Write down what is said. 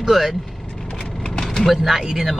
Good with not eating them.